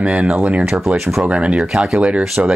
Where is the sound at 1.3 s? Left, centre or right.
Right.